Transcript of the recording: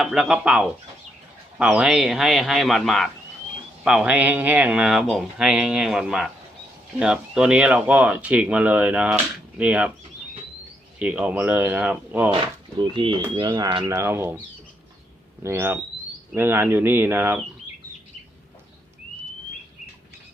แล้วก็เป่า เป่าให้หมาดๆเป่าให้แห้งๆนะครับ ผมให้แห้งๆหมาดๆนะครับ ตัวนี้เราก็ฉีกมาเลยนะครับ นี่ครับ ฉีกออกมาเลยนะครับ ก็ดูที่เนื้องานนะครับผม นี่ครับ เนื้องานอยู่นี่นะครับ